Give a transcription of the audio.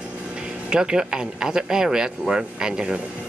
Tokyo and other areas were under.